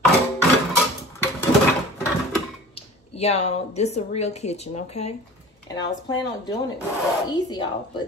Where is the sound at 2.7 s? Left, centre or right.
Left.